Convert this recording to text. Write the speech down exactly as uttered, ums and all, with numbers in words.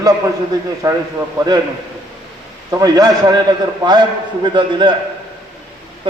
जिल्हा परिषदेच्या शाळेशिवाय पर्याय नसतो. त्यामुळे या शाळेला जर पायाभूत सुविधा दिल्या. तर.